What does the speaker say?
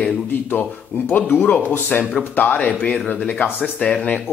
l'udito un po' duro può sempre optare per delle casse esterne.